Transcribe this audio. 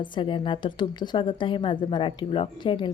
सगळ्यांना. तर तुमचं स्वागत आहे माझं मराठी ब्लॉग चॅनेल.